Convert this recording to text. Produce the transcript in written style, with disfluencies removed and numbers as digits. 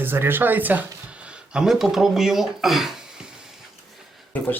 Заряджається. А ми попробуємо. Вибачте.